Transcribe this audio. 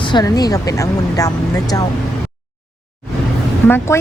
ส่วนอันนี้ก็เป๋นองุ่นดำนะเจ้า มะก๊ว